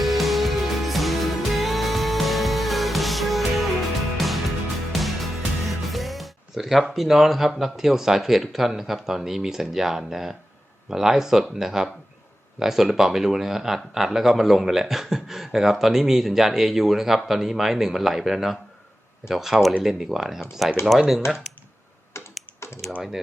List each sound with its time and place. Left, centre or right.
0.0 s music: centre
10.8 s speech: centre
22.1 s computer keyboard: left